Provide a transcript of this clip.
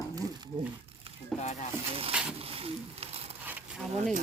คุณตาดำเด้อ เอาบ่หนึ่ง